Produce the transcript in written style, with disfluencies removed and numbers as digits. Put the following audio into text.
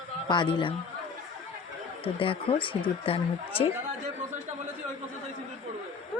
পা দিলাম। তো দেখো সিঁদুর দান হচ্ছে।